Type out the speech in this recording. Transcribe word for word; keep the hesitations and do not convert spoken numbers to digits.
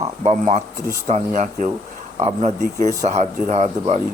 বা মাতৃস্থানীয় কেউ আপনার দিকে সাহায্যের হাত বাড়িয়ে।